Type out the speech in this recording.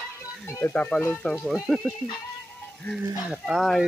Le tapa los ojos. Ay.